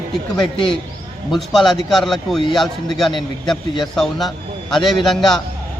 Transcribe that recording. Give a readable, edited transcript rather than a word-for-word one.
టిక్కు పెట్టి మున్సిపల్ అధికారులకు ఇవ్వాల్సిందిగా నేను విజ్ఞప్తి చేస్తూ ఉన్నా. అదేవిధంగా